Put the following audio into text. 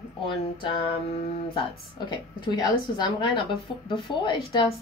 Und Salz. Okay, da tue ich alles zusammen rein, aber bevor ich das